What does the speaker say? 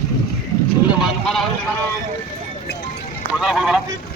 इकडे मानपाडा. कोणाला बोल.